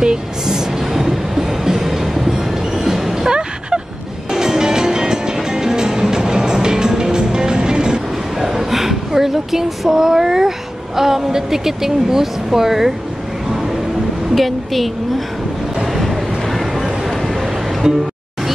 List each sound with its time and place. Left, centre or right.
0.0 s train: right
2.7 s music: centre
3.3 s vehicle: right
4.3 s music: centre
8.4 s a sound: centre
11.0 s speech: centre
14.3 s a woman's voice: centre
15.9 s vehicle: centre